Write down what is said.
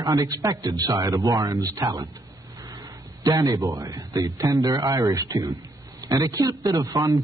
Unexpected side of Warren's talent. Danny Boy, the tender Irish tune, and a cute bit of fun.